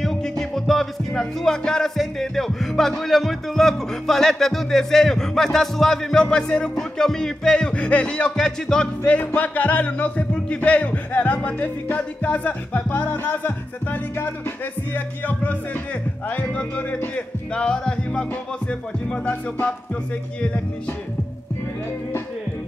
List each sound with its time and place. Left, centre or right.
0.0 s music: centre
6.2 s speech: centre
8.4 s music: centre
10.3 s speech: centre
11.1 s music: centre
15.0 s speech: centre